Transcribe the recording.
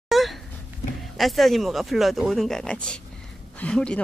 낯선 이모가 불러도 오는 강아지. 우리는.